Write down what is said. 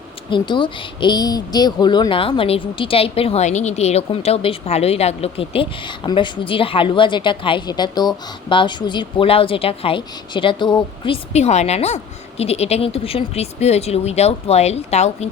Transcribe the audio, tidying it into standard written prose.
কিন্তু এই যে হলো না, মানে রুটি টাইপের হয়নি, কিন্তু এরকমটাও বেশ ভালোই লাগলো খেতে। আমরা সুজির হালুয়া যেটা খাই সেটা তো, বা সুজির পোলাও যেটা খাই সেটা তো ক্রিস্পি হয় না, না, কিন্তু এটা কিন্তু ভীষণ ক্রিস্পি হয়েছিল উইদাউট অয়েল, তাও কিন্তু।